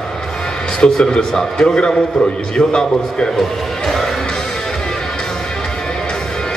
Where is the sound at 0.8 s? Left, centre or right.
Centre.